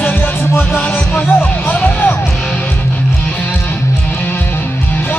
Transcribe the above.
Lihat semua tangan, ayo, ayo.